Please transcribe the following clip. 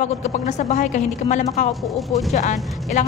Pagod kapag nasa bahay ka, hindi ka man lang makaupo-upo dyan. Kailangan.